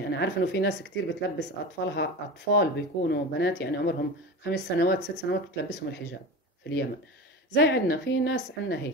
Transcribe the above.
أنا عارفة إنه في ناس كتير بتلبس أطفالها، أطفال بيكونوا بنات يعني عمرهم 5 سنوات 6 سنوات بتلبسهم الحجاب في اليمن، زي عندنا في ناس عندنا هيك.